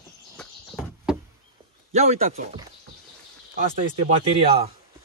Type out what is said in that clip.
Ia uitați-o! Asta este bateria.